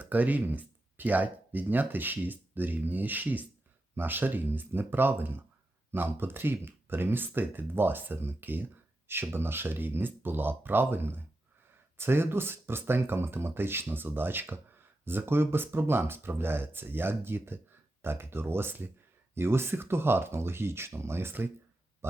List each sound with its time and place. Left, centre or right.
0.0 s speech: right